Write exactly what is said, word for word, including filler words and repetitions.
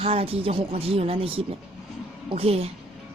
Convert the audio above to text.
ห้านาทีจะหกนาทีอยู่แล้วในคลิปเนี่ย โอเค